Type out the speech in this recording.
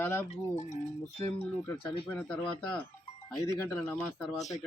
దాదాపు ముస్లింలు ఇక్కడ చనిపోయిన తర్వాత 5 గంటల నమాజ్ తర్వాత ఇక్కడ.